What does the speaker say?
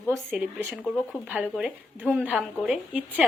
Celebration করব খুব ভালো করে, ধুমধাম করে, ইচ্ছে।